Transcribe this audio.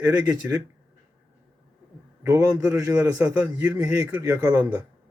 Ele geçirip dolandırıcılara satan 20 hacker yakalandı.